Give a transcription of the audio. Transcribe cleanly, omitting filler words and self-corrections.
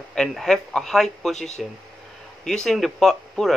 and have a high position. Using the Pura.